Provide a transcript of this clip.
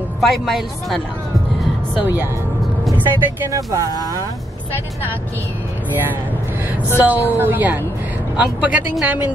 5 miles na lang. So, yan. Excited ka na ba? Excited na, Aki. Yan. So, yan. Ang pagdating namin